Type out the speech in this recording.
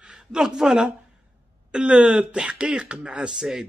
Donc voilà التحقيق مع السعيد.